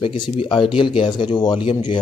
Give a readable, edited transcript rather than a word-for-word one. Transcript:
किसी भी ideal gas का जो वॉल्यूम जो है।